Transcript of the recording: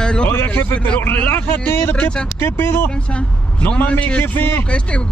Oiga, jefe, pero relájate, ¿qué pedo? No mames, jefe.